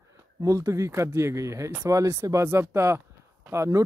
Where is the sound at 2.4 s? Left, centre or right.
Right.